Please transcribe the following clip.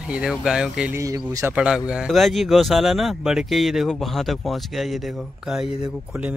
ये देखो गायों के लिए ये भूसा पड़ा हुआ है। तो गाइस ये गौशाला ना बढ़ के ये देखो वहां तक पहुंच गया। ये देखो गाय, ये देखो खुले में।